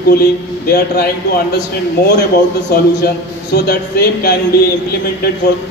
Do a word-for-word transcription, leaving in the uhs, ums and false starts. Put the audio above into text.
Cooling. They are trying to understand more about the solution so that same can be implemented for.